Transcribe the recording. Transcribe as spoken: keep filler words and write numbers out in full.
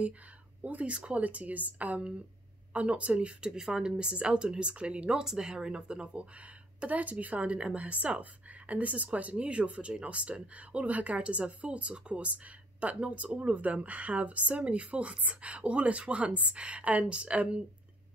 All these qualities um, are not only to be found in Missus Elton, who's clearly not the heroine of the novel, but they're to be found in Emma herself. And this is quite unusual for Jane Austen. All of her characters have faults, of course, but not all of them have so many faults all at once. And um,